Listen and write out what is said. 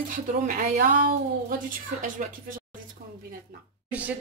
تحضروا معايا وغادي تشوفوا الأجواء كيفاش غادي تكون بيناتنا.